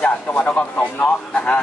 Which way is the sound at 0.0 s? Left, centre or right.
Left.